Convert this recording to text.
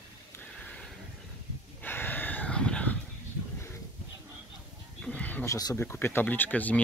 Dobra. Może sobie kupię tabliczkę z imieniem.